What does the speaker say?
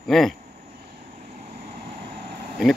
Nih. Ini.